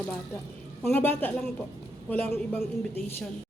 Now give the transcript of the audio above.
Bata. Mga bata lang po. Walang ibang invitation.